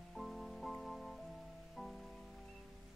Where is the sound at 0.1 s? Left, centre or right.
Centre.